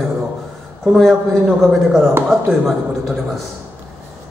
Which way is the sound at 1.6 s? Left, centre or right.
Centre.